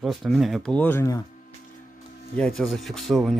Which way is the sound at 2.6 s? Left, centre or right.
Centre.